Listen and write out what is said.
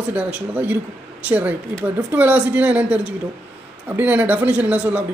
டைரக்ஷனில் தான் இருக்கும். சரி, ரைட். இப்போ ட்ரிஃப்ட் வெலாசிட்டினா என்னென்னு தெரிஞ்சுக்கிட்டோம். அப்படின்னா என்ன டெஃபினேஷன் என்ன சொல்லலாம்?